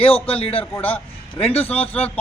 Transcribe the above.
ఏ ఒక్క లీడర్ కూడా 2 సంవత్సరాలు.